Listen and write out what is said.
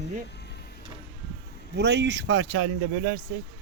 Şimdi burayı 3 parça halinde bölersek.